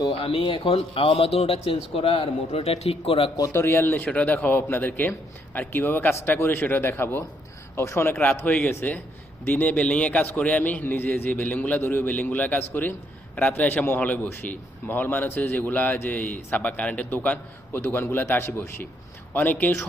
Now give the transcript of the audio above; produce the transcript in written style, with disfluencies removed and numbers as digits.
তো আমি এখন আওয়ামাদোটা চেঞ্জ করা আর মোটরটা ঠিক করা কত রিয়াল নেই সেটা দেখাবো আপনাদেরকে, আর কিভাবে কাজটা করে সেটা দেখাবো। অবশ্য অনেক রাত হয়ে গেছে। দিনে বিল্ডিংয়ে কাজ করে আমি নিজে যে বিল্ডিংগুলো ধরি ওই বিল্ডিংগুলো কাজ করি, রাত্রে এসে মহলে বসি। মহল মানে হচ্ছে যেগুলা যে সাবা কারেন্টের দোকান, ওই দোকানগুলোতে আসি বসি। অনেকে।